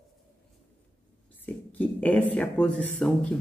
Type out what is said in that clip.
Que essa é a posição que